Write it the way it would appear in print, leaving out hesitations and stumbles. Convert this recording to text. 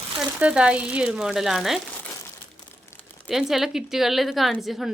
അടുത്തതായി ഈ ഒരു മോഡലാണ്. ഞാൻ ചില കിറ്റുകളിൽ ഇത് കാണിച്ചിട്ടുണ്ട്.